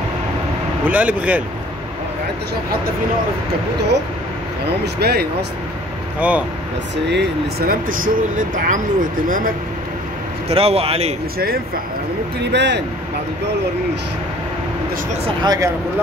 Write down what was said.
والقالب غالي. يعني انت شايف حتى في نقر في الكبوت اهو، يعني هو مش باين أصلا. بس إيه اللي سلامة الشغل اللي انت عامله واهتمامك تروق عليه. مش هينفع، يعني ممكن يبان بعد البيع والورنيش. انت مش هتخسر حاجة يعني كلها.